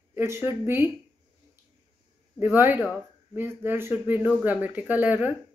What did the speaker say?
It should be devoid of, means there should be no grammatical error.